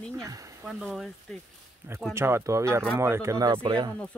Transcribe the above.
Niña, cuando escuchaba todavía rumores que andaba por allá.